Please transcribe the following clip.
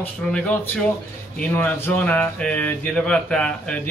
Nostro negozio in una zona di elevata